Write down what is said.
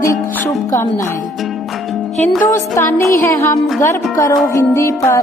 शुभकामनाएं। हिंदुस्तानी है हम, गर्व करो हिंदी पर।